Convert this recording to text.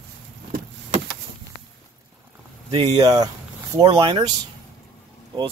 The floor liners, those